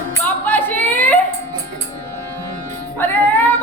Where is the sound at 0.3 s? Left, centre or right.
Centre.